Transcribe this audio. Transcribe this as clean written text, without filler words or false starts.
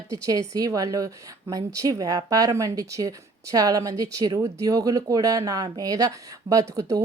చేసి వాళ్ళు మంచి వ్యాపారం అండి. చాలామంది చిరు ఉద్యోగులు కూడా నా మీద బతుకుతూ.